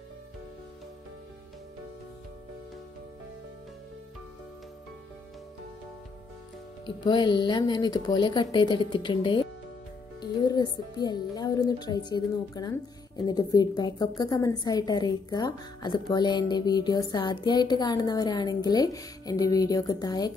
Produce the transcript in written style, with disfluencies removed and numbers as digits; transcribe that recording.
ഇപ്പോൾ എല്ലാം ഞാൻ ഇതുപോലെ കട്ട് ചെയ്തെടുത്തിട്ടുണ്ട്. ഈ ഒരു റെസിപ്പി എല്ലാവരും ഒന്ന് ട്രൈ ചെയ്ത് നോക്കണം. എന്നിട്ട് ഫീഡ്ബാക്കൊക്കെ കമൻസായിട്ട് അറിയിക്കുക. അതുപോലെ എന്റെ വീഡിയോസ് ആദ്യമായിട്ട് കാണുന്നവരാണെങ്കിൽ എന്റെ വീഡിയോക്ക് താഴെ